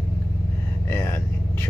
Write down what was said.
And